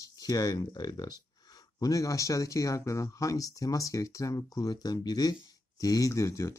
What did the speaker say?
İkiye ayırır. Buna göre aşağıdaki yargılardan hangisi temas gerektiren bir kuvvetlerin biri değildir diyor.